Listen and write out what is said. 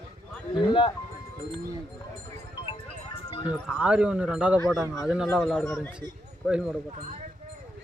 காரி ஒன்று ரெண்டாவதாக போட்டாங்க, அது நல்லா விளாட இருந்துச்சு. கோயில் மாடு போட்டாங்க.